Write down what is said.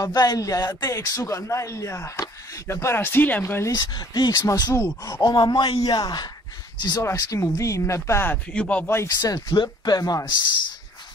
Välja ja teeks sinuga nalja. Ja pärast hiljem, kallis, viiks ma su oma majja. Siis olekski mu viimne päev juba vaikselt lõppemas.